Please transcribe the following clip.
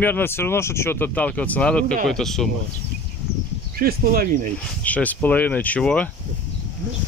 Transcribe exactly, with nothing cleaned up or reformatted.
Примерно все равно, что что-то отталкиваться надо от Ну да. какой-то суммы. Шесть с половиной. Шесть с половиной чего? Ну,